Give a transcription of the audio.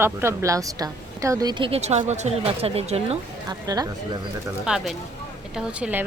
Crop top ব্লাউজটা, এটাও 2 থেকে 6 বছরের বাচ্চাদের জন্য আপনারা পাবেন। এটা হচ্ছে।